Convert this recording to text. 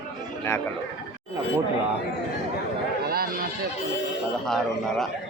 మేకలు. పోతులా 16.5.